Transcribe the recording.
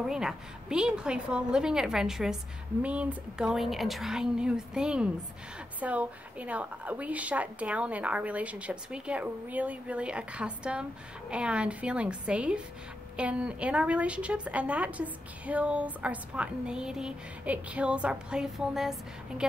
Arena. Being playful, living adventurous means going and trying new things. So, you know, we shut down in our relationships. We get really, really accustomed and feeling safe in our relationships, and that just kills our spontaneity. It kills our playfulness. And